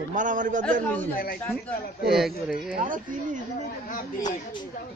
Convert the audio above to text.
মারামারি বাদ। একবারে।